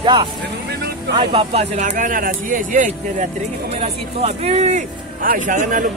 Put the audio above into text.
Ya. En un minuto. Ay, papá, se la va a ganar, así es, sí es. Te la tiene que comer así toda. Ay, se va a ganar los